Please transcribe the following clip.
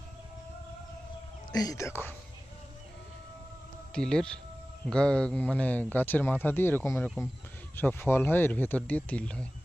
এই দেখো তিলের মানে গাছের মাথা দিয়ে এরকম এরকম সব ফল হয়, এর ভেতর দিয়ে তিল হয়।